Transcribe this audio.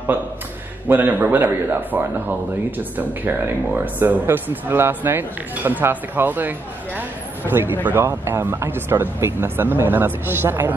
But whenever you're that far in the holiday, you just don't care anymore. So, coasting to the last night, fantastic holiday. Yeah. Completely forgot. I just started beating this into me, and then I was like, shit, I didn't.